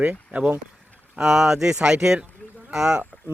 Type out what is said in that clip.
এবং যে সাইটের।